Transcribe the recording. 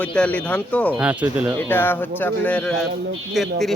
চৈতালি ধান তো। হ্যাঁ, চৈতালি। এটা হচ্ছে আপনার 33।